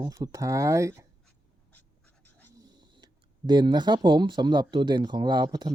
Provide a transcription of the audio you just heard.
งสุดท้าย เด่นนะครับผมสำหรับตัวเด่นของลาวพัฒ